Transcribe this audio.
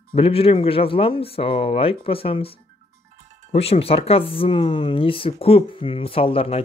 Біліп жүремінге жазыламыз, лайк басамыз. В общем, сарказм несі көп, мысалдарын.